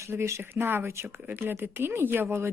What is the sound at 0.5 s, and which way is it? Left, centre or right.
Speech, right.